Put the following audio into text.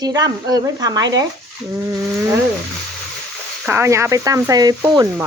สีดำ เออ แม่นผ้าไหมเด้ เออ เขาเอาหยังเอาไปตำใส่ปูนบ่